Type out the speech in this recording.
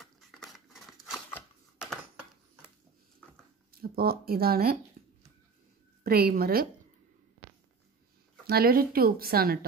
അപ്പോൾ ഇതാണ് പ്രൈമർ. നല്ലൊരു ട്യൂബ്സാണ് കേട്ടോ.